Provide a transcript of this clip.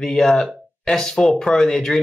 The S4 Pro and the